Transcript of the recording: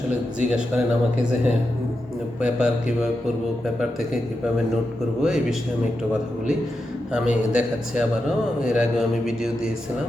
আসলে জিজ্ঞেস করেন আমাকে যে হ্যাঁ, পেপার কীভাবে পড়বো, পেপার থেকে কীভাবে নোট করব, এই বিষয়ে আমি একটু কথা বলি। আমি দেখাচ্ছি আবারও, এর আগেও আমি ভিডিও দিয়েছিলাম।